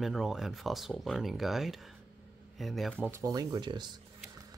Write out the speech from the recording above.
Mineral and Fossil Learning Guide, and they have multiple languages.